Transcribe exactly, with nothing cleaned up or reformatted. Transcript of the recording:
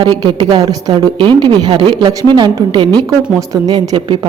గట్టిగా అరుస్తాడు. ఏంటి విహారి, లక్ష్మిని అంటుంటే నీ కోపం వస్తుంది అని చెప్పి.